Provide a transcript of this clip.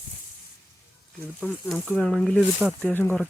ഇതിപ്പം നമുക്ക് വേണമെങ്കിൽ ഇതിപ്പോൾ അത്യാവശ്യം കുറച്ച്.